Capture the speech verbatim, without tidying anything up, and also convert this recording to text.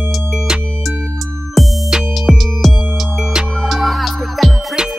Oscar got them drinks.